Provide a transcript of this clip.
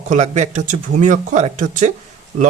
লাগবে, একটা হচ্ছে ভূমি অক্ষ আর একটা হচ্ছে।